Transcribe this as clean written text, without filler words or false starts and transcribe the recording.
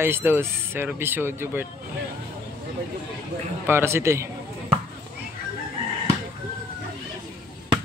Guys, dos, Servisyo Jubert para City.